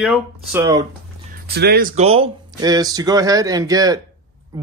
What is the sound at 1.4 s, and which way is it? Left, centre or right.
Speech, right.